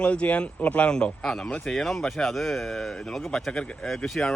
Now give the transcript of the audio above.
അത് ചെയ്യാനുള്ള പ്ലാൻ ഉണ്ടോ? ആ, നമ്മൾ ചെയ്യണം. പക്ഷേ അത് നമുക്ക് പച്ചക്കറി കൃഷിയാണ്.